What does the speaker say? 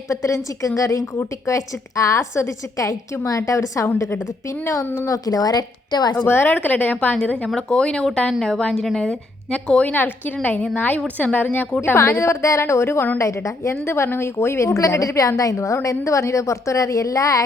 ഇപ്പത്തിലും chicken കറിയും കൂട്ടിക്കുഴച്ച് ആസ്വദിച്ച് കഴിക്കുമായിട്ട് ഒരു സൗണ്ട് കേട്ടത്. പിന്നെ ഒന്നും നോക്കില്ല, ഒരൊറ്റ വാശി. വേറെ എടുക്കലട്ടെ ഞാൻ പാഞ്ഞത്. നമ്മളെ കോയിനെ കൂട്ടാൻ പാഞ്ഞിട്ടുണ്ടായത്. ഞാൻ കോയിനെ അളക്കിയിട്ടുണ്ടായിന്, നായി പിടിച്ചിട്ടുണ്ടായിരുന്നു. ഞാൻ കൂട്ടാൻ പാഞ്ഞത് വെറുതെ അല്ലാണ്ട് ഒരു ഗുണം ഉണ്ടായിട്ടാ. എന്ത് പറഞ്ഞു ഈ കോഴി വരുന്നില്ല, പ്രാന്തായി തോന്നുന്നു. അതുകൊണ്ട് എന്ത് പറഞ്ഞിട്ട് പുറത്തുവരാതെ എല്ലാ.